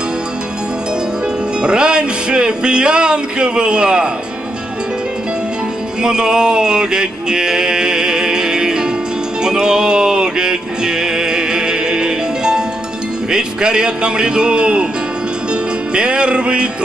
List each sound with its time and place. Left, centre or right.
1.6 s speech: centre
6.0 s a sound: centre
9.4 s music: centre
13.3 s speech: centre
15.9 s music: centre